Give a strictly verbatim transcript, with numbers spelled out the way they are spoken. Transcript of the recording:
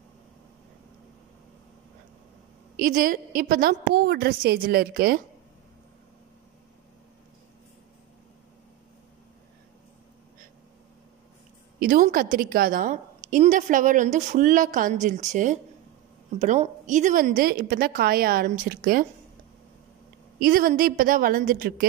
இது இப்போ தான் பூ விடுற ஸ்டேஜில் இருக்குது. இதுவும் கத்திரிக்காய் தான். இந்த ஃப்ளவர் வந்து ஃபுல்லாக காஞ்சிருச்சு. அப்புறம் இது வந்து இப்போ தான் காய ஆரம்பிச்சிருக்கு. இது வந்து இப்போ தான் வளர்ந்துட்டுருக்கு.